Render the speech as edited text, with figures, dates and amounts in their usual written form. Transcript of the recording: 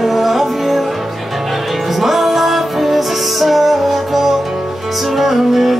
Love you, 'cause my life is a circle surrounded.